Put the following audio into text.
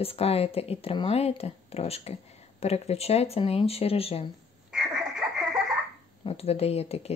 Натискаєте і тримаєте трошки, переключається на інший режим. От видає такий.